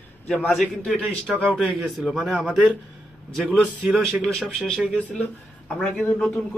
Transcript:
যে মাঝে কিন্তু এটা স্টক আউট হয়ে গিয়েছিল, মানে আমাদের যেগুলো ছিল সেগুলো সব শেষ হয়ে গিয়েছিল। আমরা কিন্তু নতুন।